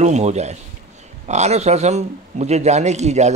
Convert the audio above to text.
हो जाए। आन मुझे जाने की इजाज़त।